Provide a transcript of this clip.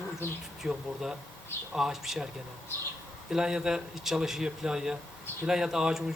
Ucunu tutuyorum burada ağaç biçerken. Planyada çalışıyor planya. Planyada ağacın.